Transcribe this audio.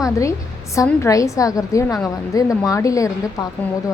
மாதிரி சன்ரைஸ் ஆகிறதையும் நாங்கள் வந்து இந்த மாடியில் இருந்து பார்க்கும்போது.